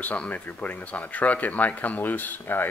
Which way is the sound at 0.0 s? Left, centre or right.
Left.